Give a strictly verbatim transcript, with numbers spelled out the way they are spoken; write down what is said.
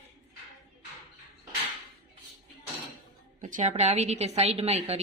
પછી આપણે આવી રીતે સાઈડમાંય કરી.